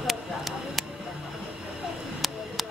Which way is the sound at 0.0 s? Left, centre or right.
Centre.